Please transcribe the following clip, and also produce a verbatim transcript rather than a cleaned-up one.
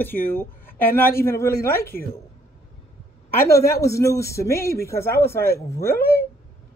With you and not even really like you. I know that was news to me because I was like, really?